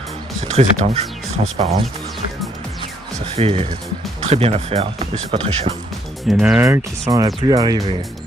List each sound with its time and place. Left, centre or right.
0.5 s speech: right
3.3 s speech: right
6.2 s speech: centre